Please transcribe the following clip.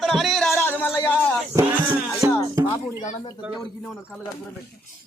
అని రారాజు మల్లయ్య. అయ్యా బాబు, నీ దండం పెడతా, దేవుడికి ఉన్న కళ్ళు కడుపురం పెట్టి.